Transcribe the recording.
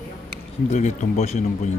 힘들게 돈 버시는 분.